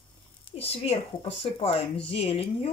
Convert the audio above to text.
И сверху посыпаем зеленью.